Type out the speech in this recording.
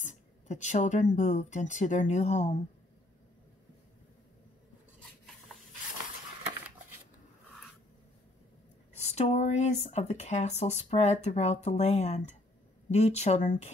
The children moved into their new home. Stories of the castle spread throughout the land. New children